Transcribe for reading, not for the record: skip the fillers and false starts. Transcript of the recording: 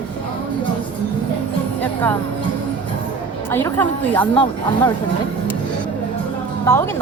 약간 아, 이렇게 하면 또 안 나올 텐데. 나오긴.